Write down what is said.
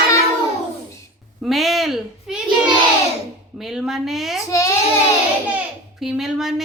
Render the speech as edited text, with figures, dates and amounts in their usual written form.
Mail. Female. Mail মানে ছেলে। Female মানে?